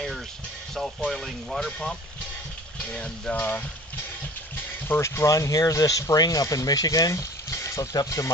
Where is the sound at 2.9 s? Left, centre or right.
Centre.